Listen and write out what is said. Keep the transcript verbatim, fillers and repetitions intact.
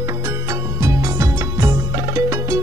(no speech)